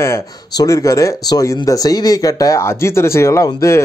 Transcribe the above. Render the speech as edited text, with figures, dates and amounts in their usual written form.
சொல்லியிருக்காரு. ஸோ இந்த செய்தியை கேட்ட அஜித் ரசிகர்கள்லாம் வந்து